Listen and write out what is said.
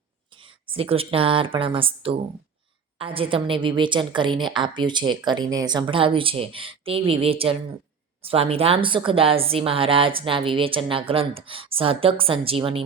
શ્રી કૃષ્ણાર્પણમસ્તુ. આજે તમને વિવેચન કરીને આપ્યું છે, કરીને સંભળાવ્યું છે, તે વિવેચન સ્વામી રામસુખદાસજી મહારાજના વિવેચનના ગ્રંથ સાધક સંજીવની.